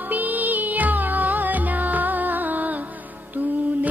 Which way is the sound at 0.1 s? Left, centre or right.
Right.